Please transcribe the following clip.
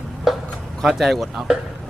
ขอใจอดเอา